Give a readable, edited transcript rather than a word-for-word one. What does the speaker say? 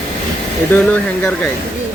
এটা হলো hanger guide.